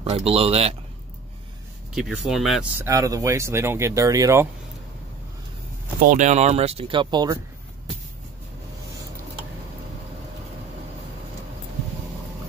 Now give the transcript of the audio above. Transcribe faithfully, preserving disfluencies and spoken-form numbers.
Right below that. Keep your floor mats out of the way so they don't get dirty at all. Fold down armrest and cup holder.